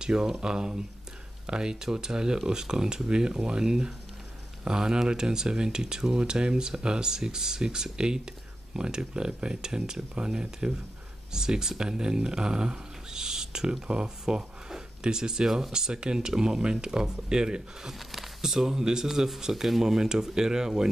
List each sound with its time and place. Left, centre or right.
0.0 s speech: centre
17.9 s speech: centre